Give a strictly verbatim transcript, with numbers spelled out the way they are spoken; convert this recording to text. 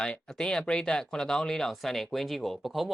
အသင်းရဲ့ပရိသတ်ခုနစ်သောင်းလေးထောင်ဆံ့တဲ့ကွင်းကြီးကိုပခုံး